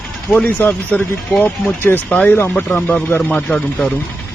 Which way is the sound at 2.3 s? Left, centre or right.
Left.